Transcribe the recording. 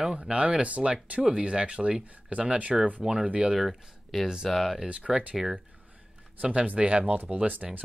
Now I'm going to select two of these actually, because I'm not sure if one or the other is correct here. Sometimes they have multiple listings.